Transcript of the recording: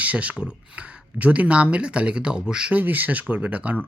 বিশ্বাস করো। যদি না মেলে তাহলে কিন্তু অবশ্যই বিশ্বাস করবে না, কারণ।